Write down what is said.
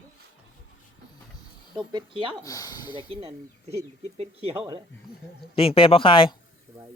ต้มเป็ดเขียว บ่อยากกินอันซี้น กินเป็ดเขียวแหละ ปิ้งเป็ดบ่ไข่ สบาย